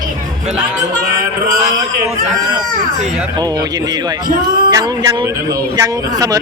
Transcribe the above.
เวลา โรงพยาบาล101 36.04ครับ โอ้ยินดีด้วย ยังเสมอ